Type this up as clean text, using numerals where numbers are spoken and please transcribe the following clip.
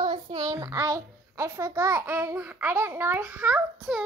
Name I forgot, and I don't know how to.